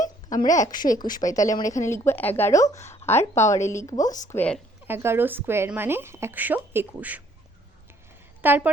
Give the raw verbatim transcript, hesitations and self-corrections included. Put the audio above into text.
আমরা একশো একুশ পাই। তাহলে আমরা এখানে লিখবো এগারো আর পাওয়ারে লিখবো স্কোয়ার। এগারো স্কোয়ার মানে একশো একুশ। তারপর।